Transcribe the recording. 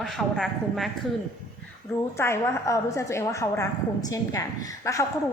เขารักคุณมากขึ้น รู้ใจตัวเองว่าเขารักคุณเช่นกัน แล้วเขาก็รู้